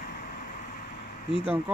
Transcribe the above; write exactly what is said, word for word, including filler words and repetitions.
Niitä on.